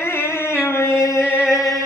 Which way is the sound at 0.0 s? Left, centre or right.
Left.